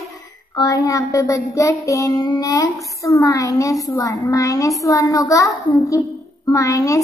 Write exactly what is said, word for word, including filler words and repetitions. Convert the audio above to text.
और यहाँ पे बच गया ten x minus one, minus one होगा क्योंकि माइनस।